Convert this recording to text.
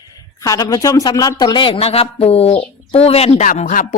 ค่ะท่านผู้ชมสำหรับตัวเลขนะคะ ปูแว่นดำค่ะ